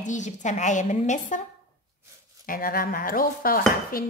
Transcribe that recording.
دي جبتها معايا من مصر، أنا راه معروفة وعارفين.